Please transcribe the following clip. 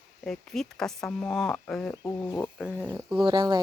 Квітка сама у Лорелей.